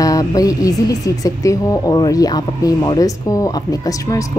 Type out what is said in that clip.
बड़ी इजीली सीख सकते हो और ये आप अपने मॉडल्स को, अपने कस्टमर्स को।